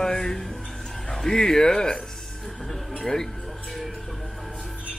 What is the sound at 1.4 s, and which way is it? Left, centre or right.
Speech, left.